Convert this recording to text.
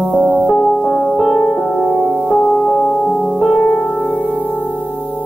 (no speech)